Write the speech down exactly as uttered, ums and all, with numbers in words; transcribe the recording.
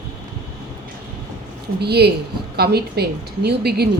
বিয়ে, commitment, new beginning.